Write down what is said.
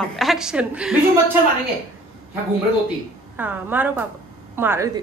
Action. Biju मच्छर मारेंगे, क्या घूम रहे दो तीन। हाँ मारो पापा, मारो।